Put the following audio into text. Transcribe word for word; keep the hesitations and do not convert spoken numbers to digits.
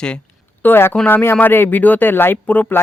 তো এখন আমি আমার এই ভিডিওতে লাইভ প্রুফ।